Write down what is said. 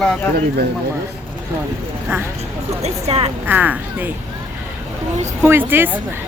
Can I be very Ah. What is that? อ่า นี่ Who is this?